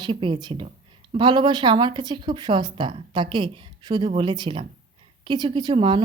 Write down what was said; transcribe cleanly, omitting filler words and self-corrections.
পেয়েছিল। ভালোবাসা আমার কাছে খুব সস্তা, তাকে শুধু বলেছিলাম। কিছু কিছু মানুষ।